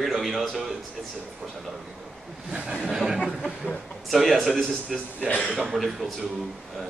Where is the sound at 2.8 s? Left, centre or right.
Centre.